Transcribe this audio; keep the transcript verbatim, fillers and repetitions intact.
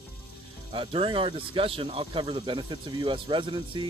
Uh, during our discussion, I'll cover the benefits of U S residency,